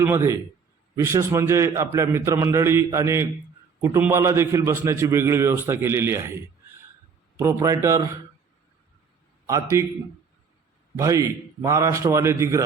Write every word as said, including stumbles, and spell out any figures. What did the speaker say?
मध्ये विशेष म्हणजे आपल्या मित्रमंडळी आणि कुटुंबाला देखील बसण्याची वेगळी व्यवस्था केलेली आहे. प्रोप्रायटर आतिक भाई महाराष्ट्रवाले दिग्रस.